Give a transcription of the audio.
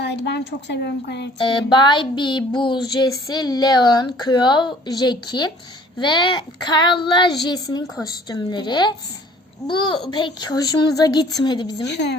Ben çok seviyorum karakterleri. Barbie, Bull, Jessie, Leon, Crow, Jackie ve Carl'la Jessie'nin kostümleri. Bu pek hoşumuza gitmedi bizim.